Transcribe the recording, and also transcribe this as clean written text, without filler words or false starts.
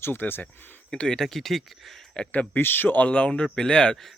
চলতেছে। কিন্তু এটা কি ঠিক? একটা বিশ্ব অলরাউন্ডার প্লেয়ার।